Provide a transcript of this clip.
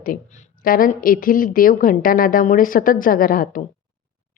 कारण येथील देव घंटानादामुळे सतत जागा राहतो.